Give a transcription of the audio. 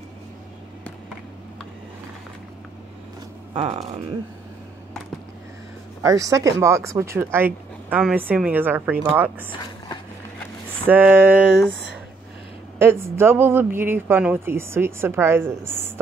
Our second box, which I'm assuming is our free box, says, it's double the beauty fun with these sweet surprises.